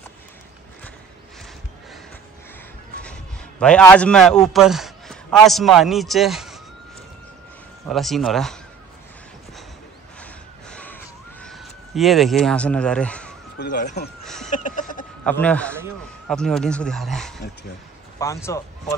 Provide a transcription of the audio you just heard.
भाई आज मैं ऊपर आसमान नीचे वाला सीन हो रहा है। ये देखिए यहाँ से नज़ारे, अपनी ऑडियंस को दिखा रहे हैं। अच्छा। 500।